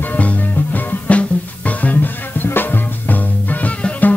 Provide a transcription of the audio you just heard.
(no speech)